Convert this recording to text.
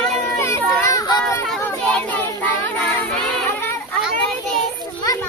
अगर देश।